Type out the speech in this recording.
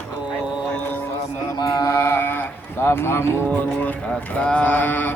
Sammāsambuddhassa.